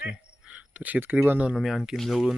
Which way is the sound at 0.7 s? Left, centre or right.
Right.